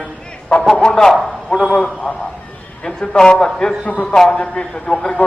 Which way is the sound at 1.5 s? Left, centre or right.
Centre.